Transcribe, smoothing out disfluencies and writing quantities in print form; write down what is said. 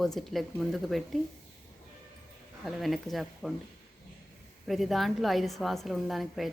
Opposite leg ముందుకు పెట్టి అలా వెనక్కి చాపుకోండి. ప్రతి దాంట్లో 5 శ్వాసలు ఉండడానికి ప్రయత్నం.